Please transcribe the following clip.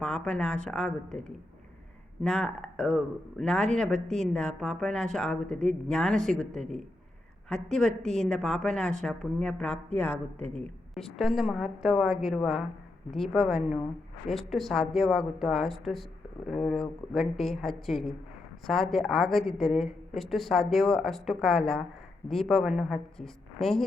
ಪಾಪನಾಶ ಆಗುತ್ತದೆ. ನಾರಿನ ಬತ್ತಿಯಿಂದ ಪಾಪನಾಶ ಆಗುತ್ತದೆ, ಜ್ಞಾನ ಸಿಗುತ್ತದೆ. ಹತ್ತಿ ಬತ್ತಿಯಿಂದ ಪಾಪನಾಶ, ಪುಣ್ಯ ಪ್ರಾಪ್ತಿ ಆಗುತ್ತದೆ. ಇಷ್ಟೊಂದು ಮಹತ್ವವಾಗಿರುವ ದೀಪವನ್ನು ಎಷ್ಟು ಸಾಧ್ಯವಾಗುತ್ತೋ ಅಷ್ಟು ಗಂಟೆ ಹಚ್ಚಿಡಿ. ಸಾಧ್ಯ ಆಗದಿದ್ದರೆ ಎಷ್ಟು ಸಾಧ್ಯವೋ ಅಷ್ಟು ಕಾಲ ದೀಪವನ್ನು ಹಚ್ಚಿ. ಸ್ನೇಹಿತರೆ.